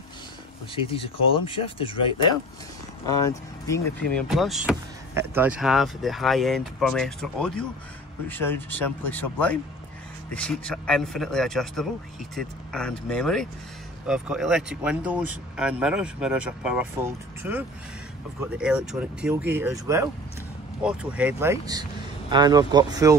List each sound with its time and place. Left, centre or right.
0.8 s speech: centre